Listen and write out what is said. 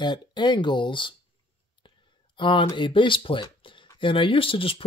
at angles on a base plate. And I used to just put